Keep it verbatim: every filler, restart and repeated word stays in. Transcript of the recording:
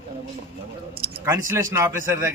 Consolation officer దగ్గర.